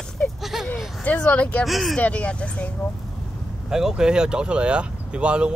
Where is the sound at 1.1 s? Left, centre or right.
Left.